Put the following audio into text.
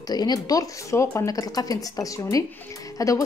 يعني تدور في السوق وانك تلقى فين تستاسيوني. هذا هو.